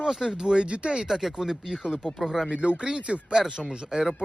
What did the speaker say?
Дорослих, двоє дітей, і так як вони їхали по програмі для українців, в першому ж аеропорту.